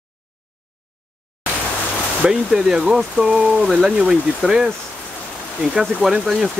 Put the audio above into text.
20 de agosto del año 23, en casi 40 años que